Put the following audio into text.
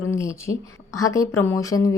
घ्यायची. हा काही प्रमोशन.